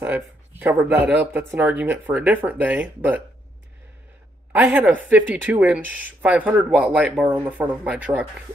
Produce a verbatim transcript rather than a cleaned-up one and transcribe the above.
I've covered that up. That's an argument for a different day, but I had a fifty-two inch five hundred watt light bar on the front of my truck.